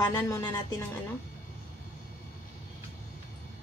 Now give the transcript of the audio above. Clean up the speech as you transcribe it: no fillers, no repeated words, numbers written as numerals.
Panan muna natin ng ano.